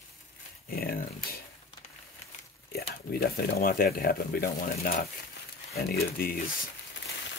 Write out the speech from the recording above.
And yeah, we definitely don't want that to happen. We don't want to knock any of these.